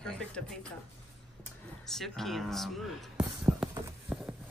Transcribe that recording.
Perfect to paint on. Silky and smooth. So.